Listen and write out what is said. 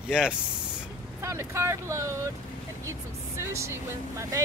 Yes. Time to carb load and eat some sushi with my baby.